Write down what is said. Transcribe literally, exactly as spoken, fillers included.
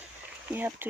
You have to.